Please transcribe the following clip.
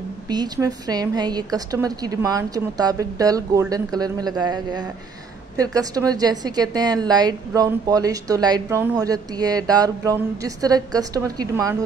बीच में फ्रेम है, ये कस्टमर की डिमांड के मुताबिक डल गोल्डन कलर में लगाया गया है। फिर कस्टमर जैसे कहते हैं light brown polish तो लाइट ब्राउन हो जाती है, डार्क ब्राउन, जिस तरह कस्टमर की डिमांड।